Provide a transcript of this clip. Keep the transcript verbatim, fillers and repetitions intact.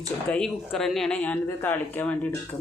ഈ കുക്കർ തന്നെയാണ് ഞാനിത് താളിക്കാൻ വേണ്ടി എടുക്കുന്നത്.